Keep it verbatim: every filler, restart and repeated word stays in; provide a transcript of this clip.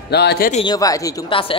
Rồi, thế thì như vậy thì chúng ta sẽ